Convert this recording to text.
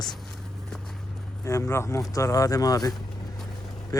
Emrah Muhtar, Adem abi.